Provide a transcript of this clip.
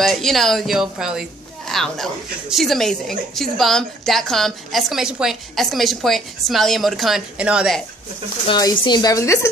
But, you know, you'll probably, I don't know. She's amazing. She's bomb.com, exclamation point, exclamation point, smiley emoticon, and all that. Oh, you seen Beverly? This is